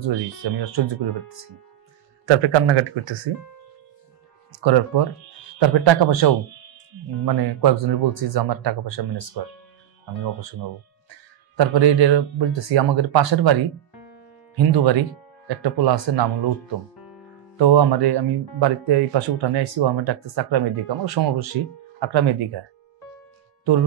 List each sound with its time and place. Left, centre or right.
0.0 s speech: right
4.9 s speech: right
11.5 s speech: right
14.5 s speech: right
17.6 s speech: right